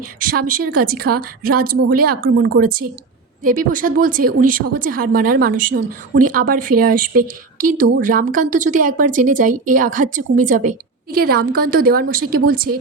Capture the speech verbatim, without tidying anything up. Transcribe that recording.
শামশের গাজী খাঁ রাজমহলে আক্রমণ করেছে। দেবীপ্রসাদ বলছে উনি সহজে হার মানার মানুষ নন, উনি আবার ফিরে আসবে। কিন্তু রামকান্ত যদি একবার জেনে যায় এই আঘাত যে কমে যাবে। এদিকে রামকান্ত দেওয়ান মশাইকে বলছে।